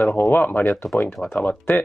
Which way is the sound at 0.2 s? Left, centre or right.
Left.